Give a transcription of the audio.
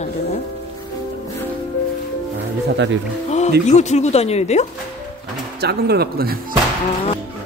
안 되나요? 아, 이 사다리로. 이걸 들고 다녀야 돼요? 아니, 작은 걸 갖고 다녀야지. 아.